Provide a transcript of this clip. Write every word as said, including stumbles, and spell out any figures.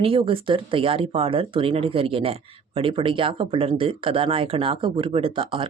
விநியோகஸ்தர், தயாரிப்பாளர், துணை நடிகர் என படிப்படியாக வளர்ந்து கதாநாயகனாக உருவெடுத்த ஆர்.